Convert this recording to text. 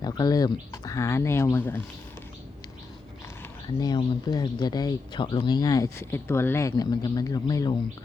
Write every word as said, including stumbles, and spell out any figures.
เราก็เริ่มหาแนวมันก่อน หาแนวมันเพื่อจะได้เฉาะลงง่ายๆไอ้ตัวแรกเนี่ยมันจะไม่ลงไม่ลง